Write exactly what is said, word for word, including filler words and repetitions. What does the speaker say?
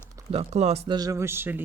Да, класс, даже выше.